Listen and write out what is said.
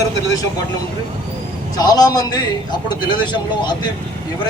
తెలుగుదేశం పార్టీలో ఉంటారు. చాలామంది అప్పుడు తెలుగుదేశంలో అతి ఎవరైతే.